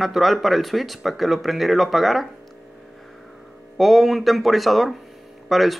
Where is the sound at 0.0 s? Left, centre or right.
Centre.